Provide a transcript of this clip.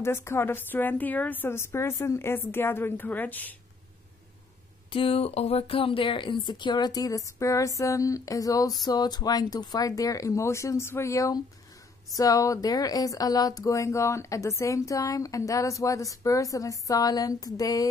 This card of strength here, so this person is gathering courage to overcome their insecurity. This person is also trying to fight their emotions for you. So there is a lot going on at the same time, and that is why this person is silent. They